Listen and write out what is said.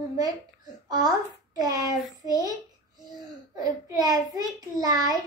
Movement of traffic light.